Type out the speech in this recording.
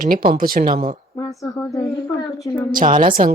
పంపుచున్నాము. మా సహోదరుని పంపుచున్నాము. చాలా.